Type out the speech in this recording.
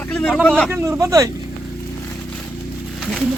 വള്ളം മറക്കൽ നിർബന്ധമായി.